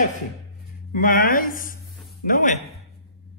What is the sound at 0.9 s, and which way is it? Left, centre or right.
A man's voice, left.